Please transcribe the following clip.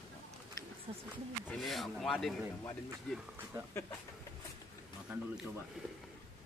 Ini muadin, muadin masjid. Kita makan dulu coba.